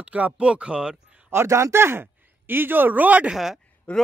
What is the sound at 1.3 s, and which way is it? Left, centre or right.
Speech, right.